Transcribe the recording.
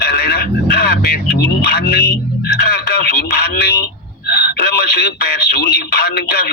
อะไรนะ580 1,000 590 1,000แล้วมาซื้อ80อีก1,000 9